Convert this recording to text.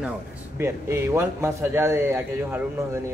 Horas. Bien, e igual, más allá de aquellos alumnos de nivel